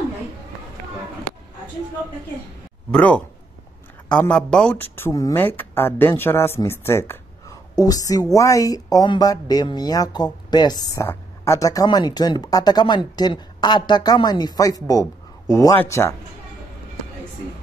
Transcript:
Bro, I'm about to make a dangerous mistake. Usiwahi omba dem yako pesa, hata kama ni 20, hata kama ni 10, hata kama ni 5 bob. Wacha. I see.